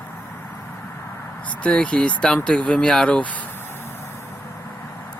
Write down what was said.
Z tych i z tamtych wymiarów.